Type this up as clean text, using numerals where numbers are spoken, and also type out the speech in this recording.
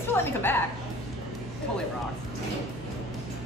Still let me come back. Totally rocks.